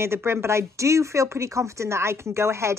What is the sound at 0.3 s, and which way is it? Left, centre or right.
Speech, right.